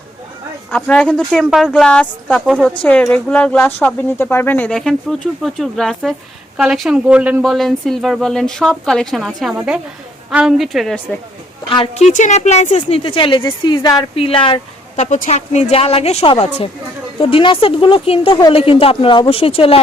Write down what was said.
আপনারা কিন্তু temper glass, তারপর হচ্ছে রেগুলার গ্লাস সবই নিতে পারবেন। এই দেখেন প্রচুর প্রচুর গ্লাসের কালেকশন, গোল্ডেন বলেন সিলভার বলেন সব কালেকশন আছে আমাদের আলমগীর ট্রেডার্সে। আর কিচেন অ্যাপ্লায়েন্সেস নিতে চাইলে যে সিজার, পিলার, তারপর ছাঁকনি যা লাগে সব আছে। তো ডিনার সেটগুলো কিনতে হলে কিন্তু আপনারা অবশ্যই চলে।